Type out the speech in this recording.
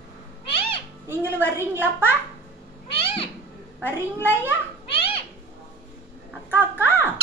நீங்களும் வர்றீங்களாப்பா? வர்றீங்களா ஐயா? அக்கா அக்கா.